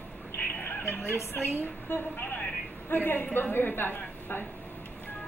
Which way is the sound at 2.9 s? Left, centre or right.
Left.